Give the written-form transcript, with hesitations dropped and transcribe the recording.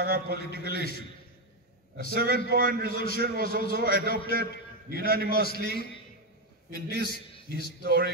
Naga political issue. A 7-point resolution was also adopted unanimously in this historic